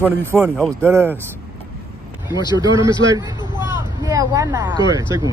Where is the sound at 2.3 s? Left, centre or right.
Centre.